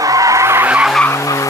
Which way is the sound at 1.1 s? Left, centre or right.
Left.